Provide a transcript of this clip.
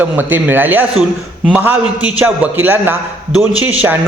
मते मिळाली असून महायुतीच्या वकिलांना 296.